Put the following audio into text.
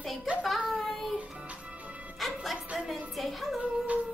Say goodbye and flex them and say hello.